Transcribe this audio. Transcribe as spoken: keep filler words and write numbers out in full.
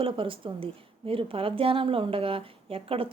పరుస్తుంది. మీరు పరధ్యానంలో ఉండగా ఎక్కడ.